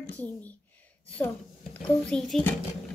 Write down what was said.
Lamborghini. So, it goes easy.